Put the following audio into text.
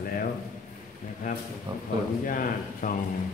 แล้ว นะครับขออนุญาตส่อง